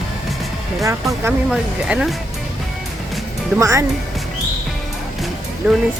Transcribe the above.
Hirapan kami mag, ano, dumaan. Lunes.